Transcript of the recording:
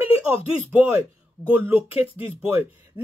Family of this boy go locate this boy.